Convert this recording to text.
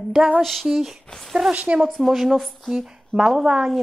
Dalších strašně moc možností malování.